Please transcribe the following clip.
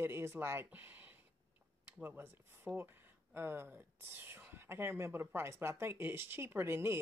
It is like, what was it, four? I can't remember the price, but I think it's cheaper than this.